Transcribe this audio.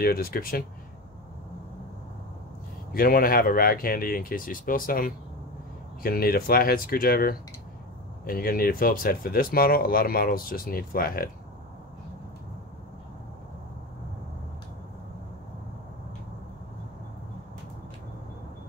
Description. You're going to want to have a rag handy in case you spill some. You're going to need a flathead screwdriver, and you're going to need a Phillips head for this model. A lot of models just need flathead.